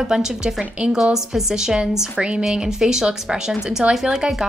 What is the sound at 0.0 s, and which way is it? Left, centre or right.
Speech, centre.